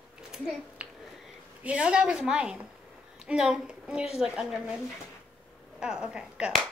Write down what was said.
You know that was mine. No, yours is like under mine. Oh, okay. Go.